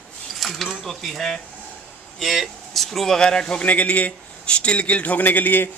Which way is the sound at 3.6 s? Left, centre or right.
Left.